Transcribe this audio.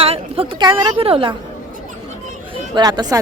फक्त कॅमेरा फिरवला. बरं, आता.